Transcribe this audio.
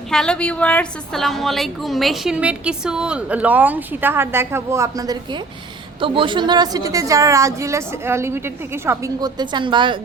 Hello viewers, আসসালামু আলাইকুম। Machine made কিছু লং সীতাহার দেখাবো আপনাদেরকে। তো বসুন্ধরা সিটিতে যারা রাজ জুয়েলার্স লিমিটেড থেকে শপিং করতে চান বা